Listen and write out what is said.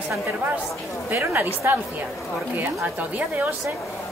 Santervás, pero na distancia, porque ata o día de hoxe.